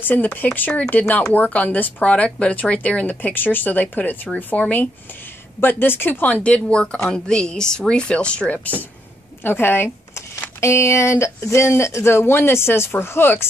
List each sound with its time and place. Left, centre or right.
0.0 s a woman's voice: left
9.4 s a woman's voice: left
10.6 s speech: left